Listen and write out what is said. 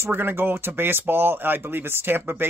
We're going to go to baseball. I believe it's Tampa Bay.